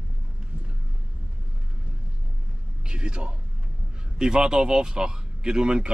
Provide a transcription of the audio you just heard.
Gewitter. Ich warte auf Auftrag. Geht im Moment.